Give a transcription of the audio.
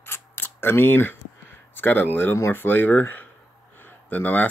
I mean, it's got a little more flavor than the last.